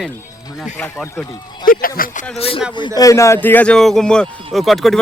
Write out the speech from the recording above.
মানে একলা কটকটি। এই না, ঠিক আছে, ও কটকটি।